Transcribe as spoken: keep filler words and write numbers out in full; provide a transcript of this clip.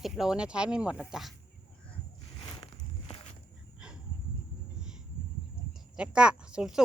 สิบโลเนี่ยใช้ไม่หมดหรอกจ้ะ แล้วก็ศูนย์